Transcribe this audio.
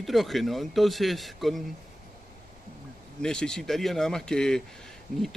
Nitrógeno. Entonces necesitaría nada más que nitrógeno.